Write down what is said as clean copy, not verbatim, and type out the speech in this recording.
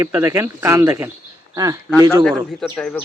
শেপটা দেখেন, কান দেখেন, হ্যাঁ, লেজও বড়। ভিতরটা এবার।